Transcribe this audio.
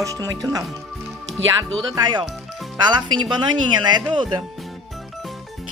Gosto muito, não. E a Duda tá aí, ó. Bala fina e bananinha, né, Duda?